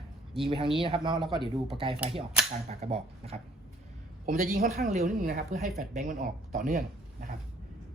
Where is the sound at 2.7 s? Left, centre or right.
Centre.